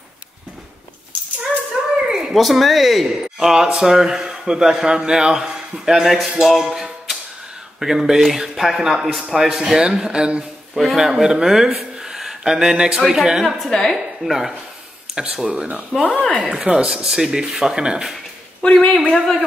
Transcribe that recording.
Oh, sorry. Wasn't me. Alright, so we're back home now. Our next vlog, we're going to be packing up this place again and working out where to move. And then next weekend. Are we packing up today? No, absolutely not. Why? Because CB fucking F. What do you mean? We have like a